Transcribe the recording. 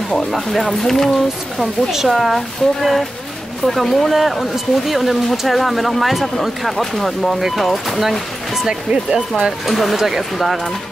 Haul machen. Wir haben Hummus, Kombucha, Gurke, Guacamole und einen Smoothie. Und im Hotel haben wir noch Maiswaffeln und Karotten heute Morgen gekauft. Und dann snacken wir jetzt erstmal unser Mittagessen daran.